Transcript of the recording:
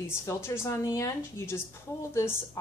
These filters on the end, you just pull this